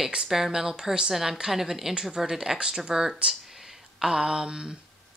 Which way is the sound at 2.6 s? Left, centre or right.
Right.